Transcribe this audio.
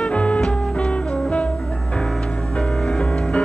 (no speech)